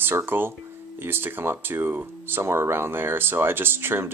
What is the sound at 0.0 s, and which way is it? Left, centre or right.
Speech, right.